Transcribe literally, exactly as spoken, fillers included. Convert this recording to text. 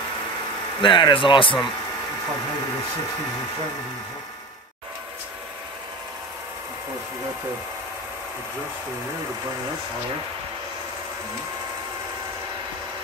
That is awesome. Looks like maybe the sixties or seventies. Huh? Of course, we got the adjuster here to bring us higher. Mm-hmm.